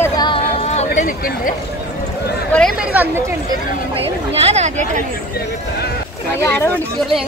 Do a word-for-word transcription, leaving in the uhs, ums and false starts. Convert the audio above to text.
അതാ അവിടെ നിൽക്കുന്നുണ്ട്. കുറേ പേര് വന്നിട്ടുണ്ട് ഇതിന് മുന്നേ. ഞാൻ ആദ്യമായിട്ടാണ് വരുന്നത്. ഈ അരമണിക്കൂറിൽ.